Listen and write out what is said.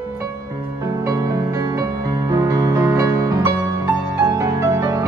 (no speech)